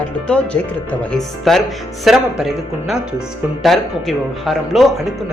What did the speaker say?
జాగ్రత్త వహిస్తారు. శ్రమ పెరగకుండా చూసుకుంటారు. ఒక వ్యవహారంలో అనుకున్న